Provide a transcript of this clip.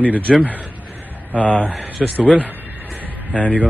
Need a gym, just the will, and you're gonna.